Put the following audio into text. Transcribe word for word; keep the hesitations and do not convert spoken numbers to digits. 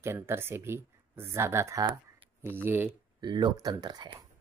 के अंतर से भी ज़्यादा था। ये लोकतंत्र है।